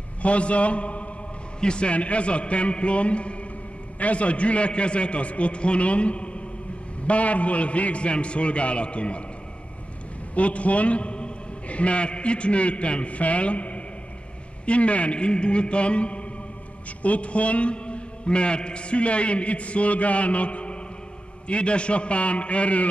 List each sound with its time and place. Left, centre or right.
0.2 s a man's voice: left
10.3 s a man's voice: left